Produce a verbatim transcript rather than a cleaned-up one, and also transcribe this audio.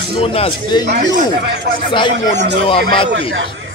Known as the new Simon Mwewa Market.